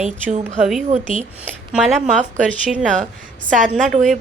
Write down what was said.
चूब हवी होती. मला माफ करशील ना? साधना डोळे.